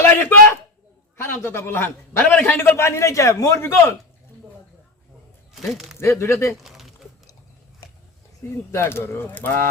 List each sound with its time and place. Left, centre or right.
0.0 s a man's voice: left
2.2 s a man's voice: centre
2.6 s a man's voice: left
5.5 s speech: centre
6.0 s a man's voice: left
6.6 s a sound: centre
8.4 s a man's voice: left